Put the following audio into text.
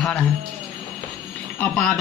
हैं। अपाद।